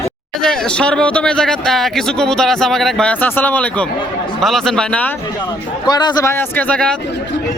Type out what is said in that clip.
এই যে সর্বপ্রথম এই জায়গায় কিছু কবুতর আছে, আমাকে এক ভাই আছে। আসসালামু আলাইকুম, ভালো আছেন ভাই? না কয়টা আছে ভাই আজকে জায়গা?